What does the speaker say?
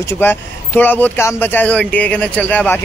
चुका है, थोड़ा बहुत काम बचा है जो इंटीरियर के अंदर चल रहा है, बाकी।